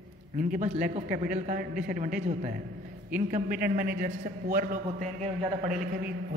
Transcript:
इनके पास lack of capital का disadvantage होता है। इनकम्पिटेंट मैनेजर्स से पुअर लोग होते हैं, इनके ज़्यादा पढ़े लिखे भी।